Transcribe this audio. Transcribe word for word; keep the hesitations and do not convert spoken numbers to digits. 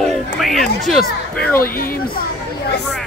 Oh man, just barely Eames.